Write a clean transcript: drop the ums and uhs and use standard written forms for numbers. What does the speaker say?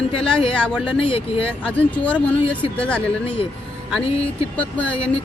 जनतेला हे आवडलं नाही आहे की हे अजून चोर म्हणून हे सिद्ध झालेलं नाही आहे आणि कितपत यांनी.